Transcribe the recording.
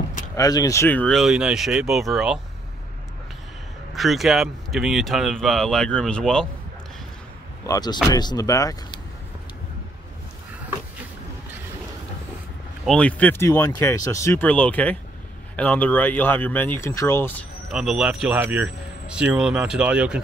As you can see, really nice shape overall. Crew cab, giving you a ton of legroom as well. Lots of space in the back. Only 51K, so super low K. And on the right, you'll have your menu controls. On the left, you'll have your steering wheel mounted audio controls.